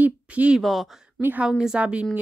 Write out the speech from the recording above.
I piwo. Michał, nie zabij mnie.